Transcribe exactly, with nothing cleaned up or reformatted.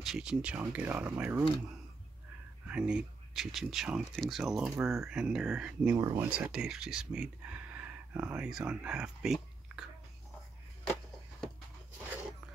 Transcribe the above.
Cheech and Chong, get out of my room. I need Cheech and Chong things all over, and they're newer ones that they've just made. Uh, he's on half baked.